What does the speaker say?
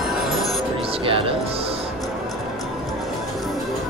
Pretty scatters.